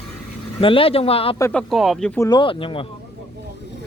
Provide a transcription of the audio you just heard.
นั่นแหละจังว่าเอาไปประกอบอยู่พู้นโลดยังวะ